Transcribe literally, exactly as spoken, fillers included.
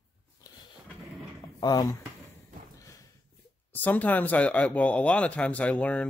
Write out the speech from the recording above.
Um, sometimes I, I, well, a lot of times I learn.